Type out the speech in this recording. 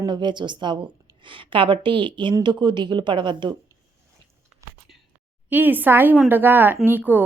నువ్వే చూస్తావు. కాబట్టి ఎందుకు దిగులు పడవద్దు. ఈ సాయి ఉండగా నీకు.